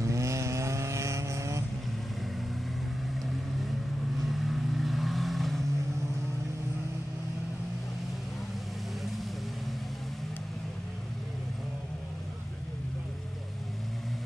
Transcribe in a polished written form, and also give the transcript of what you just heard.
(no speech)